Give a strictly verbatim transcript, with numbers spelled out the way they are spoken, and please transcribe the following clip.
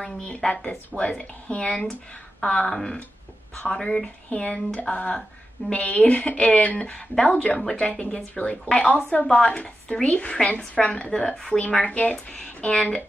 Me that this was hand um, pottered, hand uh, made in Belgium, which I think is really cool. I also bought three prints from the flea market, and